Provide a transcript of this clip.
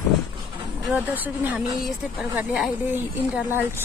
र दर्शकवृन्द, हामी यस्तै प्रकारले अहिले इन्द्रलाल।